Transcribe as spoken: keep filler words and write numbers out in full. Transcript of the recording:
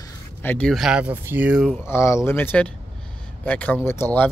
I do have a few uh, limited that come with the leather.